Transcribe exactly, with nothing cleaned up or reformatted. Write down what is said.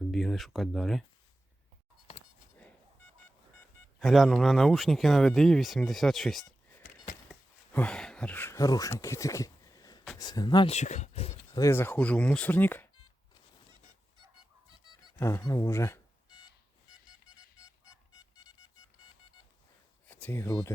Бігли шукати далі. Глянув на наушники на V D I вісімдесят шість. Ой, хорош, хорошенький такий сигнальчик. Але я заходжу в мусорник. А, ну вже в цій груди.